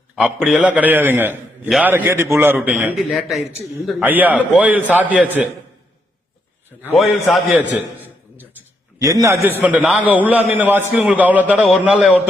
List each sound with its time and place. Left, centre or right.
0.2 s a man's voice: centre
6.8 s a man's voice: centre
9.0 s a man's voice: centre